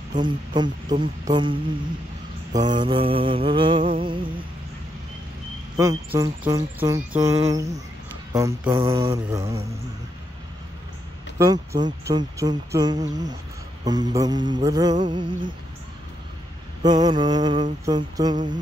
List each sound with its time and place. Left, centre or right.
0.1 s speech: centre
3.8 s a sound: right
5.8 s speech: centre
11.3 s speech: centre
16.8 s speech: centre